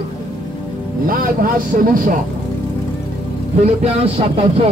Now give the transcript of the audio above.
Life has solution. Philippians chapter 4.